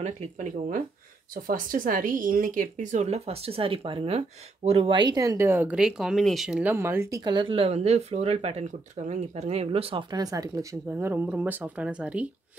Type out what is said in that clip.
Click பண்ணிக்கோங்க. So first sari இன்றைக்கி எபிசோடில் ஃபஸ்ட்டு சாரீ பாருங்கள். ஒரு white and grey காம்பினேஷனில் மல்டி கலரில் வந்து ஃப்ளோரல் பேட்டர்ன் கொடுத்துருக்காங்க. இங்கே பாருங்கள், எவ்வளோ சாஃப்டான சாரீ கலெக்ஷன்ஸ் பாருங்கள். ரொம்ப ரொம்ப சாஃப்டான சாரீ.